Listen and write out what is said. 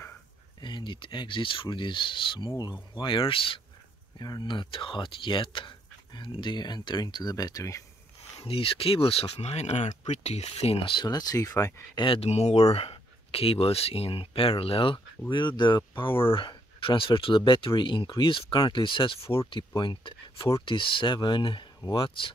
And it exits through these small wires. They are not hot yet, and they enter into the battery. These cables of mine are pretty thin, so let's see if I add more cables in parallel, will the power transfer to the battery increase? Currently it says 40.47 watts.